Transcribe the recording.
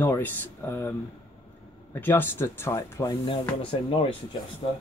Norris adjuster type plane. Now when I say Norris adjuster,